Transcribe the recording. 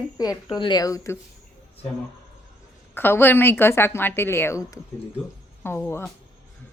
Petrol લેવું તું. શેમાં? ખબર નહીં, કશાક માટે લેવું તું. તે લીધું? હોવ.